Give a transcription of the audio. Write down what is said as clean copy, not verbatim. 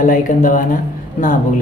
Icon दबाना ना भूलें।